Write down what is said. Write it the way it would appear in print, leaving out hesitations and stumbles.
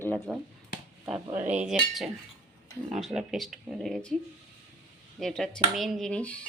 তারপরে এই যে হচ্ছে মশলা পেস্ট করে রেখেছি, যেটা হচ্ছে মেন জিনিস।